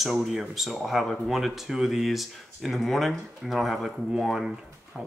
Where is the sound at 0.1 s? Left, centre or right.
Centre.